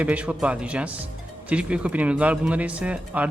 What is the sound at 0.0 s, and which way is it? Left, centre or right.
A man's voice, centre.